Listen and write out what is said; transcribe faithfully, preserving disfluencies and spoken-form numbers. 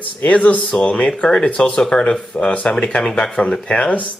It is a soulmate card. It's also a card of uh, somebody coming back from the past.